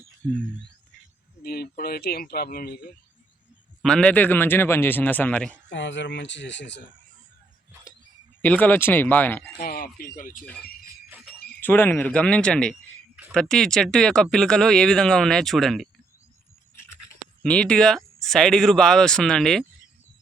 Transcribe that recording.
ఇప్పుడైతే ఏం ప్రాబ్లం లేదు. మందు అయితే మంచిగానే పనిచేసిందా సార్ మరి? సార్, మంచి చేసింది సార్. పిలకలు వచ్చినాయి బాగానే. పిలకలు వచ్చింది. చూడండి, మీరు గమనించండి, ప్రతి చెట్టు యొక్క పిలకలు ఏ విధంగా ఉన్నాయో చూడండి. నీట్గా సైడ్ ఎగురు బాగా వస్తుందండి.